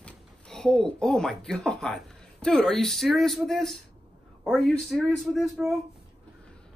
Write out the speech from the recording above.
Oh my God. Dude, are you serious with this? Are you serious with this, bro?